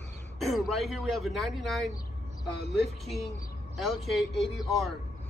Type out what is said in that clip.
Right here we have a 99 Lift King LK80R.